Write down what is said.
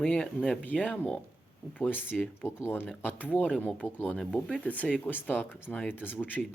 Ми не б'ємо у пості поклони, а творимо поклони, бо бити це якось так, знаєте, звучить.